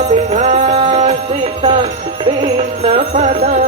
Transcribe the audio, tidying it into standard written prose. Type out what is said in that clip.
विभासित भिन्न पद।